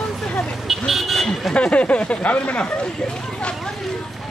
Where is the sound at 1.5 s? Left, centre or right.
Left.